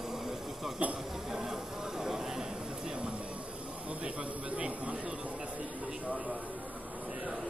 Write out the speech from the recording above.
Hvis du accepterar det, så ser man det. Och det Vet man inte hur det ska se ut på riktigt?